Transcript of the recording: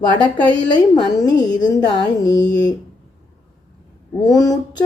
வடகயிலை மன்னி இருந்தாய் நீயே. ஊனுற்ற.